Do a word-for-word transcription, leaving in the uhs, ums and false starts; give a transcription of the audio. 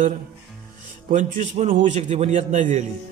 पंचवीस पण होऊ शकते, पण यात नाही दिलेली.